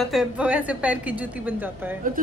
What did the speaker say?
जाते हैं तो ऐसे पैर की जूती बन जाता है।